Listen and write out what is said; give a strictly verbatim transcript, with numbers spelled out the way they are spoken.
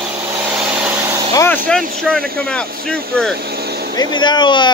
Oh, sun's trying to come out. Super. Maybe that'll uh,